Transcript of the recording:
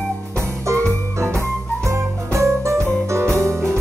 (no speech)